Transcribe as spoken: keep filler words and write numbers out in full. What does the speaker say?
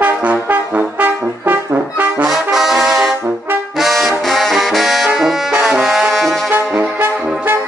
(no speech)